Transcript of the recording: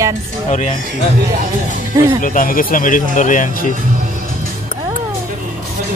ও রিয়াংশি। কইছিল তো, আমি কইছিলাম এটি সুন্দর রিয়াংশি।